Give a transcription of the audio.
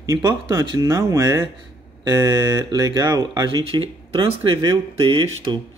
Importante, não é legal a gente transcrever o texto.